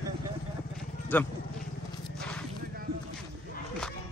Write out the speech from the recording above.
जाउँ।